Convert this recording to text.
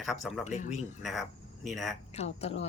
นะครับสำหรับเลขวิ่งนะครับ นี่นะฮะ เข้าตลอด